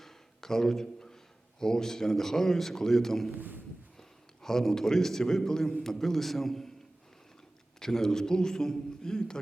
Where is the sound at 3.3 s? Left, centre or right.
Right.